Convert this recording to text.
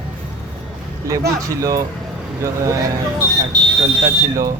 লেবু ছিল, চলতা ছিল।